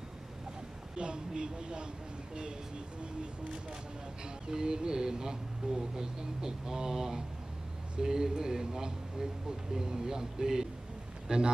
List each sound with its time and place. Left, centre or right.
0.9 s a woman's voice: right
4.5 s a man's voice: right